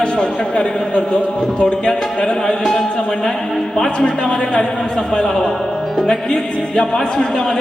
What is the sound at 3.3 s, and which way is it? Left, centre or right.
Speech, centre.